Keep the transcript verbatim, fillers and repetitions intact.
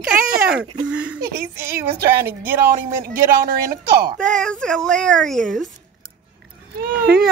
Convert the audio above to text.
Care. He said he was trying to get on him and get on her in the car. That is hilarious. He